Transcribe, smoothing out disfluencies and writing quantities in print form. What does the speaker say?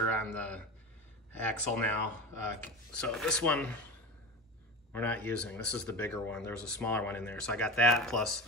On the axle now. So this one we're not using. This is the bigger one. There's a smaller one in there. So I got that plus.